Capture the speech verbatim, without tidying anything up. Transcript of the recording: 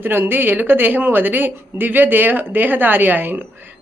నొంది ఎలుక దేహము వదిలి దివ్య దేహ దేహధారి ఆయెను.